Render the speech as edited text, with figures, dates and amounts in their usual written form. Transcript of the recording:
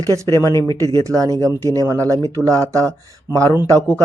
हलक्याच प्रेमाने मिठीत घेतलं आणि गमतीने म्हणाला, मी तुला आता मारून टाकू का?